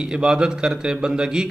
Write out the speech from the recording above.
इबादत करते, बंदगी।